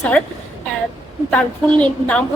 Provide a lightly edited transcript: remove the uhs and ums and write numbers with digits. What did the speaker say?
Sir, তার ফুল নাম।